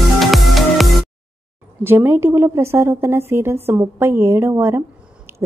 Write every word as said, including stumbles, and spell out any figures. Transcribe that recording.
Gemini టీవీలో ప్రసారమవుతున్న serials ముప్పై ఏడో వారం.